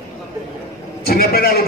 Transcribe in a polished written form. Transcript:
Chinnapedala.